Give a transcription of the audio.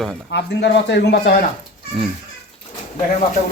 হয় না। 8 দিনকার বাচ্চা এরকম বাচ্চা হয় না। দেখেন বাচ্চাগুলো।